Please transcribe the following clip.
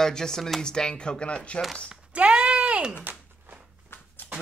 Just some of these dang coconut chips. Dang!